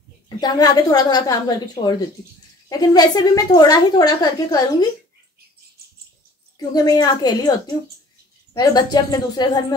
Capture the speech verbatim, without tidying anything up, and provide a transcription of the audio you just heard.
तंग आके थोड़ा थोड़ा काम करके छोड़ देती हूँ। लेकिन वैसे भी मैं थोड़ा ही थोड़ा करके करूंगी, क्योंकि मैं यहाँ अकेली होती हूँ, मेरे बच्चे अपने दूसरे घर में।